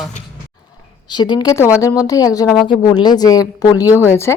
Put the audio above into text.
সেদিনকে তোমাদের মধ্যেই একজন আমাকে বললে যে পোলিও হয়েছে।